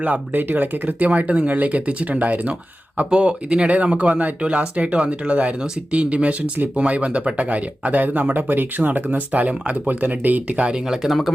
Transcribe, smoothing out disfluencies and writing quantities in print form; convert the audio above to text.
അപ്ഡേറ്റുകളൊക്കെ കൃത്യമായിട്ട് നിങ്ങളിലേക്ക് എത്തിച്ചിട്ടുണ്ടായിരുന്നു. അപ്പോൾ ഇതിനിടെ നമുക്ക് വന്ന ഏറ്റവും ലാസ്റ്റായിട്ട് വന്നിട്ടുള്ളതായിരുന്നു സിറ്റി ഇൻറ്റിമേഷൻ സ്ലിപ്പുമായി ബന്ധപ്പെട്ട കാര്യം. അതായത് നമ്മുടെ പരീക്ഷ നടക്കുന്ന സ്ഥലം, അതുപോലെ തന്നെ ഡേറ്റ് കാര്യങ്ങളൊക്കെ നമുക്ക്.